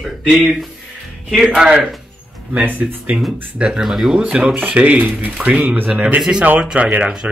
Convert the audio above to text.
Your teeth. Here are messy things that normally use, you know, to shave, creams and everything. This is our dryer actually.